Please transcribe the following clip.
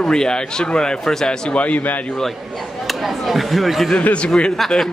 Reaction when I first asked you why are you mad, you were like, like you did this weird thing.